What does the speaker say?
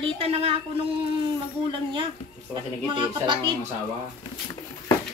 Lita na nga ako nung magulang niya. Gusto kasi ni Kitty, Mga isa lang ang kapatid. asawa.